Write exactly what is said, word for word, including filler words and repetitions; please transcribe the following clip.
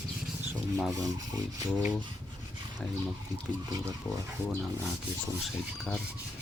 Sa umagang po ito ay magpipintura po ako ng aking pong sidecar.